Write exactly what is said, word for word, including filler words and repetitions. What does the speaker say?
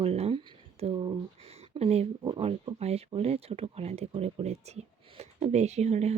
করলাম। তো মানে অল্প পায়েস বলে ছোটো কড়াইতে করে করেছি, বেশি হলে।